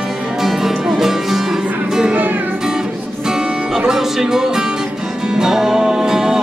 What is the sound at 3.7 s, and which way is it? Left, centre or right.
Music, centre.